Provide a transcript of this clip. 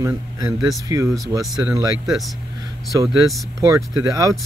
And this fuse was sitting like this. So this port to the outside.